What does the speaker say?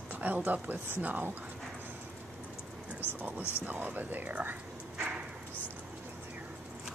Piled up with snow. There's all the snow over there. Snow over there.